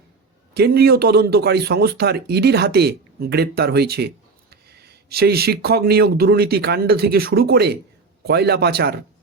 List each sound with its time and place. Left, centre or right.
0.5 s speech: right